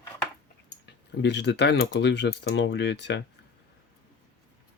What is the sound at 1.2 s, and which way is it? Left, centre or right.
Speech, left.